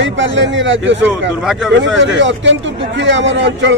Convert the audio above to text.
କିନ୍ତୁ ଦୁର୍ଭାଗ୍ୟ ବିଷୟ ଯେ ଅତ୍ୟନ୍ତ ଦୁଃଖୀ ଆମର ଅଞ୍ଚଳ।